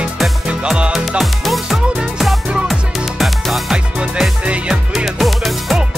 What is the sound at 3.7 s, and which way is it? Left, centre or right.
Music, right.